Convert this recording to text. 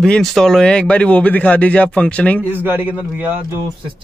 भी इंस्टॉल हुए हैं, एक बार वो भी दिखा दीजिए आप फंक्शनिंग। इस गाड़ी के अंदर भैया जो सिस्टम।